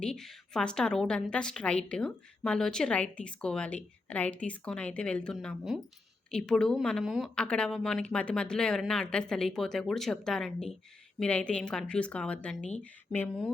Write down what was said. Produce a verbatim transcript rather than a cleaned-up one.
First ఆ road అంతా straight, మళ్ళీ వచ్చి రైట్ తీసుకోవాలి. రైట్ తీసుకొని అయితే వెళ్తున్నాము. ఇప్పుడు మనము అక్కడ మనకి మధ్య మధ్యలో ఎవరైనా అడ్రస్ తెలియకపోతే కూడా చెప్తారండి. మీరైతే ఏం కన్ఫ్యూజ్ కావద్దండి. మేము.